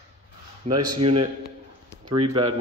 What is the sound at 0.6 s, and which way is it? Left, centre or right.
A man's voice, centre.